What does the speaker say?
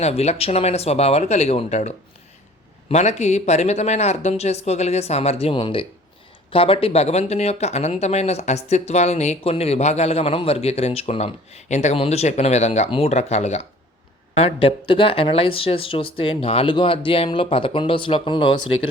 విలక్షణమైన స్వభావాలు కలిగి ఉంటాడు. మనకి పరిమితమైన అర్థం చేసుకోగలిగే సామర్థ్యం ఉంది. కాబట్టి భగవంతుని యొక్క అనంతమైన అస్తిత్వాలని కొన్ని విభాగాలుగా మనం వర్గీకరించుకున్నాం. ఇంతకుముందు చెప్పిన విధంగా మూడు రకాలుగా డెప్త్గా అనలైజ్ చేసి చూస్తే 4వ అధ్యాయంలో 11వ శ్లోకంలో శ్రీకృష్ణ.